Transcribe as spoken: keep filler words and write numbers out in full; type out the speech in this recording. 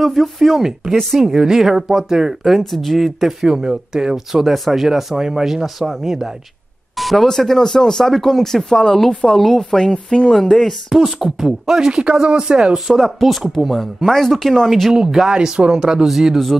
Eu vi o filme. Porque sim, eu li Harry Potter antes de ter filme. Eu, te, eu sou dessa geração aí, imagina só a minha idade. Pra você ter noção, sabe como que se fala lufa-lufa em finlandês? Puskupu. Ô, de que casa você é? Eu sou da Puskupu, mano. Mais do que nome de lugares foram traduzidos, o